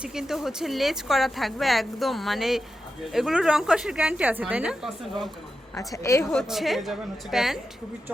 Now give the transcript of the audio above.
কিন্তু হচ্ছে লেজ করা থাকবে একদম, মানে এগুলো রং কষের গ্যারান্টি আছে, তাই না? আচ্ছা, এই হচ্ছে প্যান্ট।